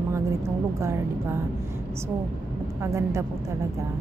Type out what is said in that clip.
Mga ganitong lugar, di ba? So, napakaganda po talaga.